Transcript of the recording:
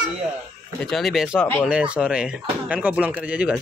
Kecuali besok boleh sore. Kan kau pulang kerja juga.